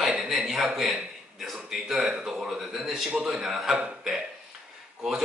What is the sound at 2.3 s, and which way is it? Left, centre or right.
A man's voice, centre.